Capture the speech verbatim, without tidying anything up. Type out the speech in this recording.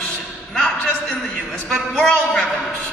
Not just in the U S, but world revolution.